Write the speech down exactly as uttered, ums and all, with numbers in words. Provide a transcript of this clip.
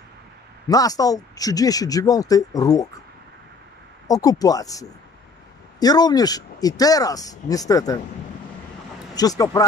Nastał trzydziesty dziewiąty rok okupacji. I również i teraz, niestety, wszystko.